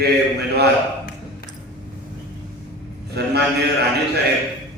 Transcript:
उमेदवार सन्मान्य राणे साहेब.